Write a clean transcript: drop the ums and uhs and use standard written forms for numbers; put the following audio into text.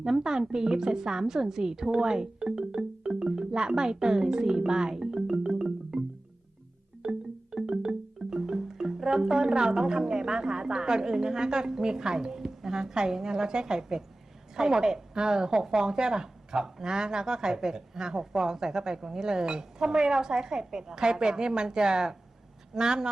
น้ำตาลปี๊บเศษ3ส่วน4ถ้วย และใบเตย 4 ใบ เริ่มต้นเราต้องทำไงบ้างคะอาจารย์ ก่อนอื่นนะคะก็มีไข่นะคะไข่เนี่ยเราใช้ไข่เป็ด ไข่เป็ด ทั้งหมด6 ฟองใช่ป่ะ ครับ นะแล้วก็ไข่เป็ดหา6 ฟองใส่เข้าไปตรงนี้เลย ทำไมเราใช้ไข่เป็ดอะคะ ไข่เป็ดนี่มันจะน้ำ